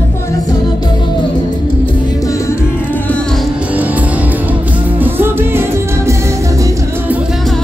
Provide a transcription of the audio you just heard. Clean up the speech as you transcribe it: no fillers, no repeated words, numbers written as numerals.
Folha só não tomou. E Maria subindo na mesa, virando garrafa.